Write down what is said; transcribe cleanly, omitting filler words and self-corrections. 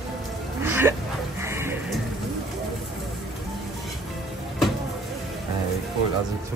Hey, cool, also.